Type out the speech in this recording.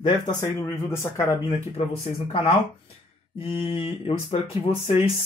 Deve estar saindo o review dessa carabina aqui para vocês no canal. E eu espero que vocês